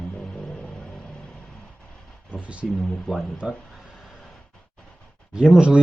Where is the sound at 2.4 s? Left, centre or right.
Centre.